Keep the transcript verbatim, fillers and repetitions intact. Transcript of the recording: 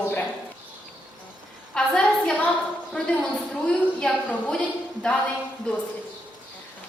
Добре. А зараз я вам продемонструю, як проводять даний дослід.